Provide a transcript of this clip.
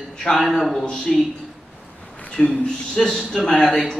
China will seek to systematically.